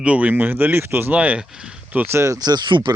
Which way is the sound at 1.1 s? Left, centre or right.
Centre.